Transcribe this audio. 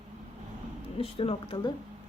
Üstü noktalı.